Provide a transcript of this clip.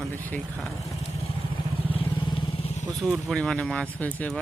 আমাদের সেই খাল, প্রচুর পরিমাণে মাছ হয়েছে এবার।